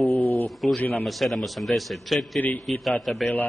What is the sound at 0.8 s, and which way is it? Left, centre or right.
Speech, left.